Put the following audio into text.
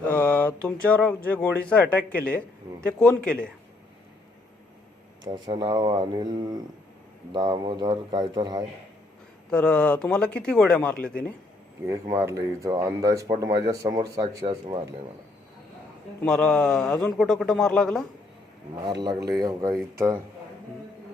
तुमच्यावर जे गोळीचा अटॅक केले ते कोण केले? त्याचं नाव अनिल दामोदर काय तर आहे. तर तुम्हाला किती गोळ्या मारले तिने? एक मारले इथं on the spot, माझ्या समोर साक्षी असं मारले मला. तुम्हाला अजून कुठं कुठं मार लागला? मार लागले हो का इथं.